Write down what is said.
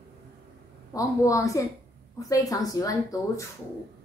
王博王现非常喜欢独处。